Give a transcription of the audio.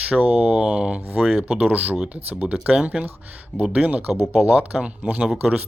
Якщо ви подорожуєте, це буде кемпінг, будинок або палатка. Можна використовувати.